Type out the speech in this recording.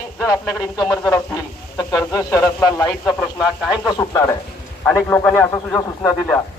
जर आपल्याकडे इन्कमर जर असतील तर कर्जत शहरातला लाईटचा प्रश्न हा कायमचा सुटणार आहे. अनेक लोकांनी असं सुद्धा सूचना दिल्या.